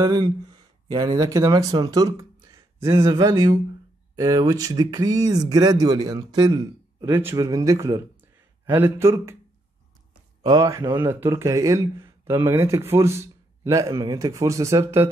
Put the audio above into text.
Parallel، يعني ده كده maximum torque. Then the value which decrease gradually until reach perpendicular. هل ال torque؟ آه، إحنا قلنا ال torque هيقل. طب magnetic force؟ لا، ال magnetic force ثابتة.